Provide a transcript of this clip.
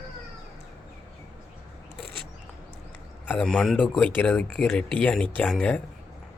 அதை மண்டுக்கு வைக்கிறதுக்கு ரெடியாக நிற்காங்க.